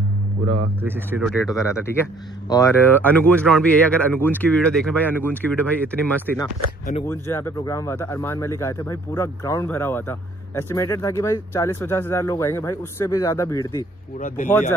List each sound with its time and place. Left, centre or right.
0.8 s speech: centre
1.6 s speech: centre
14.2 s speech: left